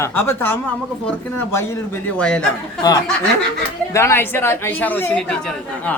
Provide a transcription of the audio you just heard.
അപ്പൊ നമുക്ക് പൊറക്കിന വയലൊരു വലിയ വയലാണ്. ഇതാണ് ഐഷ റോസിനി ടീച്ചർ.